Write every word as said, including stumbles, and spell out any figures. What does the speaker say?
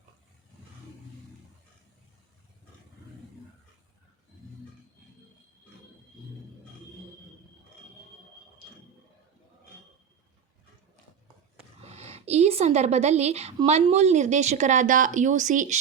ಈ ಸಂದರ್ಭದಲ್ಲಿ ಮನ್ಮುಲ್ ನಿರ್ದೇಶಕರಾದ ಯುಸಿ.